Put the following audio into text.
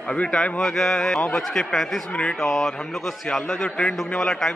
अभी टाइम हो गया है 9:35 और हम लोग को सियालदह जो ट्रेन ढूंढने वाला टाइम।